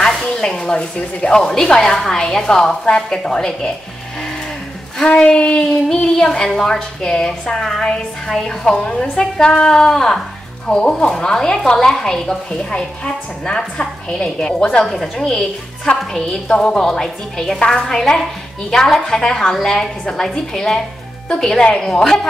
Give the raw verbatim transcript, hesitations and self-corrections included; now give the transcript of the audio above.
一啲另類少少嘅，哦，呢個又係一個 flap 嘅袋嚟嘅，係 medium and large 嘅 size，係紅色㗎，好紅咯！呢一個咧係個皮係 pattern 啦，漆皮嚟嘅。我就其實中意漆皮多過荔枝皮嘅，但係咧而家咧睇睇下咧，其實荔枝皮咧都幾靚喎。一